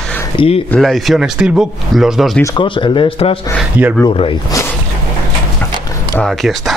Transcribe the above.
Y la edición Steelbook, los dos discos, el de extras y el Blu-ray. Aquí está.